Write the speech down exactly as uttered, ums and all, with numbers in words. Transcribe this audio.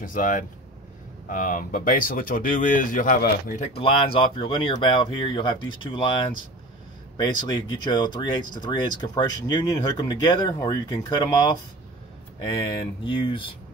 Side. Um, but basically what you'll do is you'll have a, when you take the lines off your linear valve here, you'll have these two lines. Basically get you a three eighths to three eighths compression union, hook them together, or you can cut them off and use